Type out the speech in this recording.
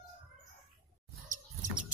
(no speech)